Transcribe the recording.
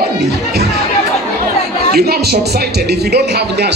You know I'm short-sighted. If you don't have nyash.